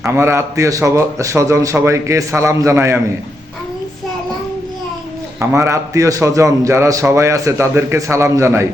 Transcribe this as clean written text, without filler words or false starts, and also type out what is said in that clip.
আমার আত্মীয় স্বজন সবাইকে সালাম জানাই আমি। আমি সালাম জানাই। আমার আত্মীয় স্বজন যারা সবাই আছে তাদেরকে সালাম জানাই।